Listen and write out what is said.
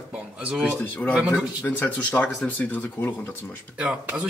Bauen. Also richtig, oder wenn es halt zu stark ist, nimmst du die dritte Kohle runter zum Beispiel. Ja, also.